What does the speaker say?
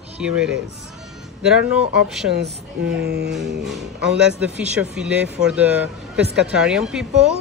Here it is. There are no options unless the fish fillet for the pescatarian people.